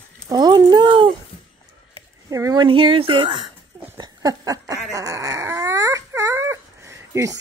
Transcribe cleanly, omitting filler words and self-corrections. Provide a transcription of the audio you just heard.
Oh no! Everyone hears it. Got it. You